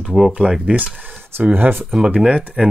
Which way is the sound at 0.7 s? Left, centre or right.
Right.